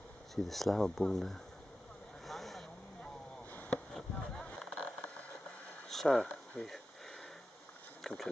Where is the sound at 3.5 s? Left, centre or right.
Centre.